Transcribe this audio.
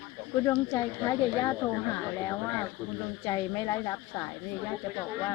คุณดวงใจคะยาย่าโทรหาแล้วว่าคุณดวงใจไม่ได้รับสายเลยย่าจะบอกว่า